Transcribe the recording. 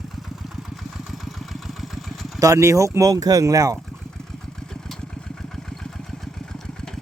ตอนนี้ 6 โมงครึ่งแล้ว